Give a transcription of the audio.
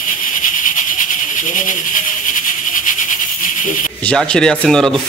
Já tirei a cenoura do